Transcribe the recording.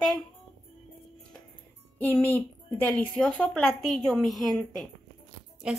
Y mi delicioso platillo, mi gente.